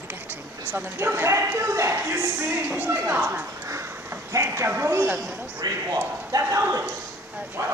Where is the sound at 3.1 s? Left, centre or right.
Right.